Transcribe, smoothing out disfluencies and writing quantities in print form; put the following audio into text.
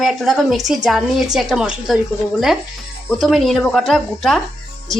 আমি একটা দেখো মিক্সির জার নিয়েছি, একটা মশলা তৈরি করবো বলে। প্রথমে নিয়ে নেবো কটা গোটা।